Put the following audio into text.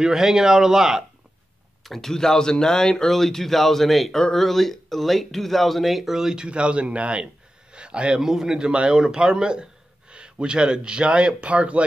We were hanging out a lot in 2009, early 2008, or late 2008, early 2009. I had moved into my own apartment, which had a giant park-like